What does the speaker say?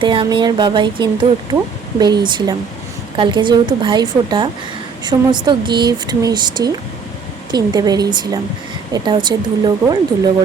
আমি আর বাবাই কিন্তু একটু বেরিয়েছিলাম। কালকে যেহেতু ভাইফোঁটা, সমস্ত গিফট মিষ্টি কিনতে বেরিয়েছিলাম। এটা হচ্ছে ধুলোগড়।